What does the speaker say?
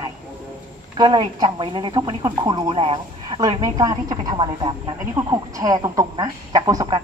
ก็เลยจำไว้เลยทุกวันนี้คุณครูรู้แล้ว เลยไม่กล้าที่จะไปทำอะไรแบบนั้น อันนี้คุณครูแชร์ตรงๆนะ จากประสบการณ์